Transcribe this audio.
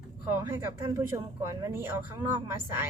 ของให้กับท่านผู้ชมก่อนวันนี้ออกข้างนอกมาสาย